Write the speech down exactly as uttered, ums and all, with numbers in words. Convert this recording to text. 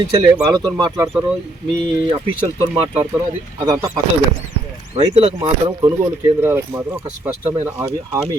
నుంచెలే వాళ్ళతో మాట్లాడతారో, మీ అఫీషియల్తో మాట్లాడతారో, అది అదంతా పక్కకు పెడతారు. రైతులకు మాత్రం, కొనుగోలు కేంద్రాలకు మాత్రం ఒక స్పష్టమైన హామీ.